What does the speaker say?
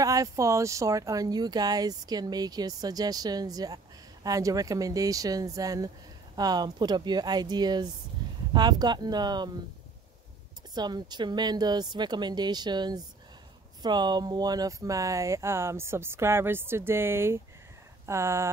I fall short on, you guys can make your suggestions and your recommendations and put up your ideas. I've gotten some tremendous recommendations from one of my subscribers today.